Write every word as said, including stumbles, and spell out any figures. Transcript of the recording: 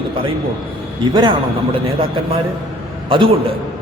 എന്ന് പറയുമ്പോൾ ഇവരാണോ നമ്മുടെ നേതാക്കന്മാര്? അതുകൊണ്ട്.